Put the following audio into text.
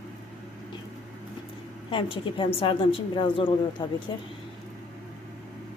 Hem çekip hem sardığım için biraz zor oluyor tabii ki.